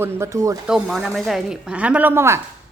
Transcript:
นปลาทูต้มเอานะไม่ใช่นี่หันมาลมมาว่ะ